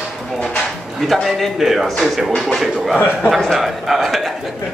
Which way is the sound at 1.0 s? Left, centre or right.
Centre.